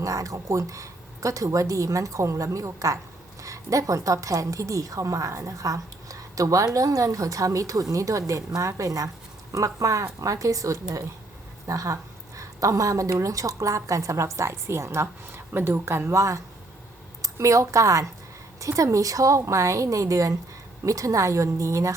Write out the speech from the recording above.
งานของคุณ ก็ถือว่าดีมั่นคงและมีโอกาส ได้ผลตอบแทนที่ดีเข้ามานะคะแต่ว่าเรื่องเงินของชาวมิถุนนี่โดดเด่นมากเลยนะ มากๆ มากที่สุดเลย นะคะ ต่อมามาดูเรื่องโชคลาภกันสำหรับสายเสี่ยงเนาะมาดูกันว่า มีโอกาสที่จะมีโชคไหมในเดือนมิถุนายนนี้นะคะ